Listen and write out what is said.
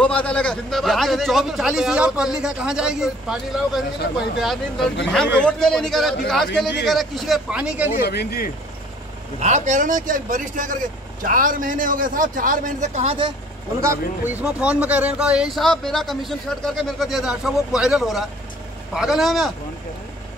वो बात अलग है। यहाँ की 24-40 हजार पब्लिक है, कहाँ जाएगी? पानी लाओ कहेंगे कोई तैयार नहीं, हम रोड के लिए नहीं कर रहे, विकास के लिए नहीं कर रहे, किसी के पानी के लिए। नवीन जी आप कह रहे हो ना कि वरिष्ठ है करके, 4 महीने हो गए साहब, 4 महीने से कहाँ थे? उनका इसमें फोन में कह रहे हैं उनका यही साहब मेरा कमीशन सेट करके मेरे को दे देना, सब वो वायरल हो रहा है। पागल है मैं।